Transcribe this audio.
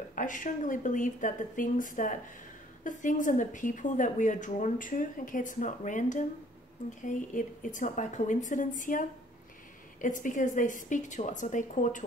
I strongly believe that the things and the people that we are drawn to, okay, it's not random, okay, it's not by coincidence here. It's because they speak to us or they call to